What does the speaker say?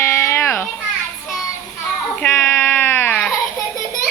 ว ค่ะ